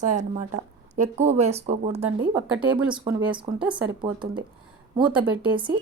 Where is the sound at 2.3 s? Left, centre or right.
Centre.